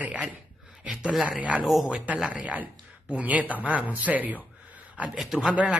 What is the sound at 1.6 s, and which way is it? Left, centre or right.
Speech, centre.